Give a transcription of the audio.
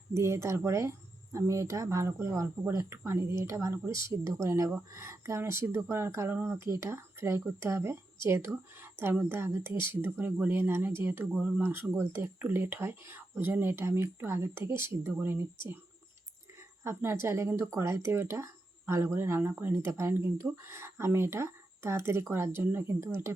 দিয়ে তারপরে আমি এটা ভালো করে অল্প করে একটু পানি দিয়ে এটা ভালো করে সিদ্ধ করে নেব। কেননা সিদ্ধ করার কারণ হলো কি, এটা ফ্রাই করতে হবে যেহেতু, তার মধ্যে আগে থেকে সিদ্ধ করে গলিয়ে না নেয়, যেহেতু গরুর মাংস গলতে একটু লেট হয়, ওই জন্য এটা আমি একটু আগের থেকে সিদ্ধ করে নিচ্ছি। আপনার চাইলে কিন্তু কড়াইতেও এটা ভালো করে রান্না করে নিতে পারেন, কিন্তু আমি এটা তাড়াতাড়ি করার জন্য কিন্তু এটা।